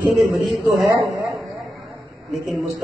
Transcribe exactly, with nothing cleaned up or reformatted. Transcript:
देखेंगे मरीज तो है लेकिन।